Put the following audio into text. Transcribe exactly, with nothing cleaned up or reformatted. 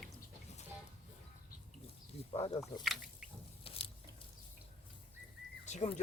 이 빠져서 지금.